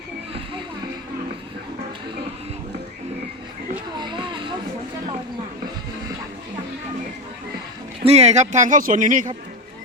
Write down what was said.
พี่กลัวว่าเข้าสวนจะลงอ่ะ จากที่จำได้ นี่ไงครับ ทางเข้าสวนอยู่นี่ครับ